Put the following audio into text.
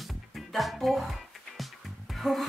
Dapo.